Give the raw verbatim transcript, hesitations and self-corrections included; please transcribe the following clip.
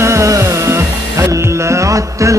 هلا عدت.